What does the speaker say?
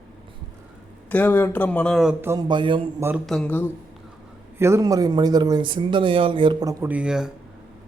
தேவையற்ற மன அழுத்தம், பயம், வருத்தங்கள், எதிர்மறை மனிதர்களின் சிந்தனையால் ஏற்படக்கூடிய.